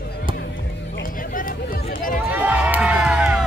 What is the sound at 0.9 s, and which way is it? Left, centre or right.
Music, left.